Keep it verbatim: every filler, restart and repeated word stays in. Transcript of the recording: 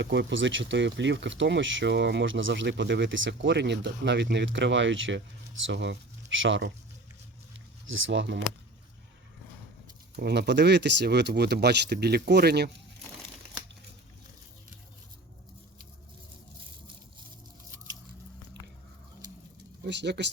Такої позичатої плівки в тому, що можна завжди подивитися корені, навіть не відкриваючи цього шару зі сфагнуму. Можна подивитися, ви тут будете бачити білі корені. Ось якось.